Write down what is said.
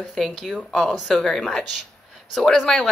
Thank you all so very much. So what is my